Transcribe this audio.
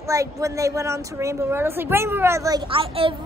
Like when they went on to Rainbow Road, I was like, Rainbow Road, like.